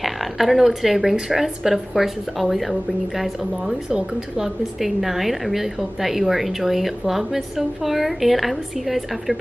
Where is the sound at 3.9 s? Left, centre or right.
Centre.